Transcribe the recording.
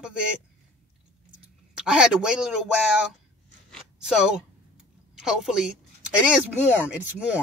Of it. I had to wait a little while. So hopefully it is warm. It's warm.